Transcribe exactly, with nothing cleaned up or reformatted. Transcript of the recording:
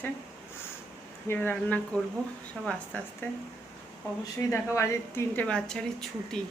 এবার রান্না করব সব আস্তে আস্তে, অবশ্যই দেখাবো। আজ তিনটে বাচ্চারই ছুটি।